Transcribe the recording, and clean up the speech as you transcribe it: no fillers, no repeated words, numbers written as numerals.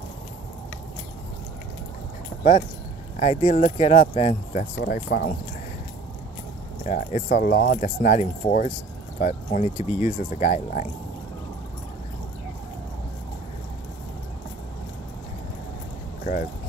But I did look it up and that's what I found. Yeah, it's a law that's not enforced, but only to be used as a guideline. Because